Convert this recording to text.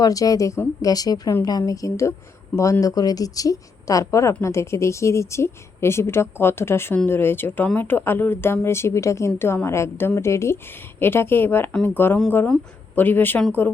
পর্যায়ে দেখুন গ্যাসের ফ্লেমটা আমি কিন্তু বন্ধ করে দিচ্ছি। তারপর আপনাদেরকে দেখিয়ে দিচ্ছি রেসিপিটা কতটা সুন্দর হয়েছে। টমেটো আলুর দম রেসিপিটা কিন্তু আমার একদম রেডি। এটাকে এবার আমি গরম গরম পরিবেশন করব।